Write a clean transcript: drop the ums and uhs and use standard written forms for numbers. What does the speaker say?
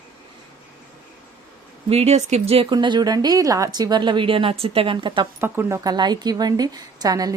Video skip చేయకుండా చూడండి. చివర్లో వీడియో నచ్చితే కనుక తప్పకుండా ఒక లైక్ ఇవ్వండి. ఛానల్ని.